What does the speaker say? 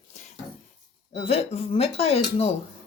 Вмикаю знов.